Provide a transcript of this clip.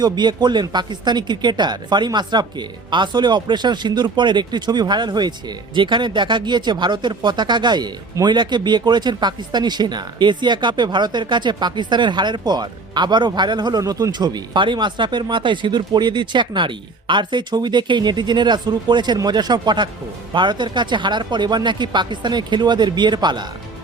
বিয়ে করলেন পাকিস্তানি ক্রিকেটার ফাহিম আশরাফকে। আসলে অপারেশন সিন্দুর পরের একটি ছবি ভাইরাল হয়েছে, যেখানে দেখা গিয়েছে ভারতের পতাকা গায়ে মহিলাকে বিয়ে করেছেন পাকিস্তানি সেনা। এশিয়া কাপে ভারতের কাছে পাকিস্তানের হারের পর আবারও ভাইরাল হলো নতুন ছবি। ফাহিম আশরাফের মাথায় সিঁদুর পরিয়ে দিচ্ছে এক নারী। আর সেই ছবি দেখেই নেটিজেনেরা শুরু করেছেন মজা সব কটাক্ষ। ভারতের কাছে হারার পর এবার নাকি পাকিস্তানের খেলোয়াড়দের বিয়ের পালা।